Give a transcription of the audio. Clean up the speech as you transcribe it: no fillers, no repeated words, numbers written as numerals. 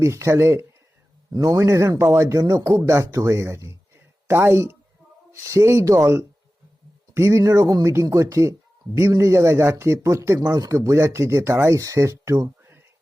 সালে নমিনেশন পাওয়ার জন্য খুব ব্যস্ত হয়ে গেছে। তাই সেই দল বিভিন্ন রকম মিটিং করছে, বিভিন্ন জায়গায় যাচ্ছে, প্রত্যেক মানুষকে বোঝাচ্ছে যে তারাই শ্রেষ্ঠ।